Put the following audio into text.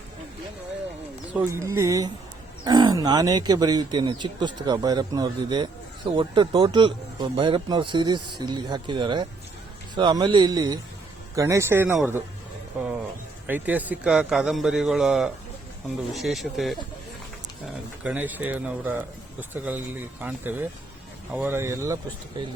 So ಇಲ್ಲಿ ನಾನೇಕೆ ಬರೆಯುತ್ತೇನೆ ಚಿಕ್ಕ ಪುಸ್ತಕ ಭೈರಪ್ಪನವ್ರದ್ದಿದೆ. ಸೊ ಒಟ್ಟು ಟೋಟಲ್ ಭೈರಪ್ಪನವ್ರ ಸೀರೀಸ್ ಇಲ್ಲಿ ಹಾಕಿದ್ದಾರೆ. ಸೊ ಆಮೇಲೆ ಇಲ್ಲಿ ಗಣೇಶಯ್ಯನವ್ರದ್ದು ಐತಿಹಾಸಿಕ ಕಾದಂಬರಿಗಳ ಒಂದು ವಿಶೇಷತೆ ಗಣೇಶಯ್ಯನವರ ಪುಸ್ತಕಗಳಲ್ಲಿ ಕಾಣ್ತೇವೆ. ಅವರ ಎಲ್ಲ ಪುಸ್ತಕ ಇಲ್ಲಿ.